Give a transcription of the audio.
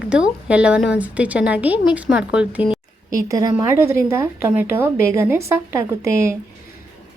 ಇದು ಎಲ್ಲವನ್ನು ಒಂದ್ಸತಿ ಚೆನ್ನಾಗಿ ಮಿಕ್ಸ್ ಮಾಡ್ಕೊಳ್ತೀನಿ. ಈ ಥರ ಮಾಡೋದ್ರಿಂದ ಟೊಮೆಟೊ ಬೇಗನೆ ಸಾಫ್ಟ್ ಆಗುತ್ತೆ.